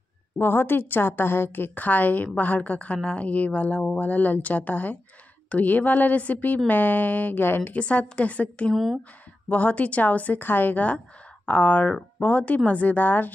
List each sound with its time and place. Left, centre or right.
0.4 s a woman's voice: left
7.6 s speech: left
8.7 s speech: centre
9.5 s speech: left